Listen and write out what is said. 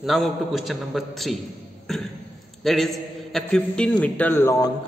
Now move to question number 3. That is, a 15-meter long